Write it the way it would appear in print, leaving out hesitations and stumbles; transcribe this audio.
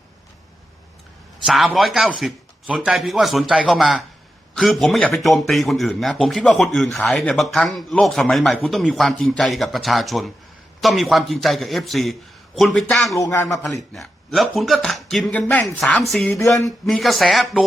390 สนใจพี่ว่าสนใจเข้ามา คือผมไม่อยากไปโจมตีคนอื่นนะ ผมคิดว่าคนอื่นขายเนี่ยบางครั้งโลกสมัยใหม่ คุณต้องมีความจริงใจกับประชาชน ต้องมีความจริงใจกับ FC คุณไปจ้างโรงงานมาผลิตเนี่ย แล้วคุณก็กินกันแม่ง3-4 เดือน มีกระแสโด